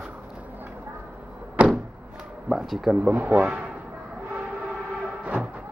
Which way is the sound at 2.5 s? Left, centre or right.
Centre.